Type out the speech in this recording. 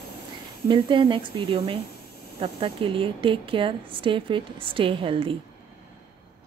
मिलते हैं next video में, तब तक के लिए take care, stay fit, stay healthy.